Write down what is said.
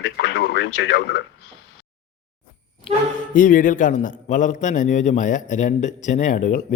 കൊണ്ടുപോവുകയും ചെയ്യാവുന്നതാണ്. ഈ വീഡിയോയിൽ കാണുന്ന വളർത്താൻ അനുയോജ്യമായ രണ്ട് ചെനയാടുകൾ.